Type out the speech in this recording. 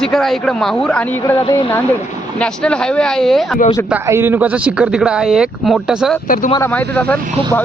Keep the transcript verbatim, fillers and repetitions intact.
शिखर आहे इकडे माहूर आणि इकडे जाते नांदेड. नॅशनल हायवे आहे. जाऊ शकता, आई रेणुकाचं शिखर तिकडे आहे एक मोठंसं, तर तुम्हाला माहितच असेल खूप.